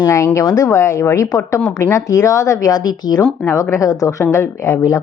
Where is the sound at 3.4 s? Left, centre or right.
Left.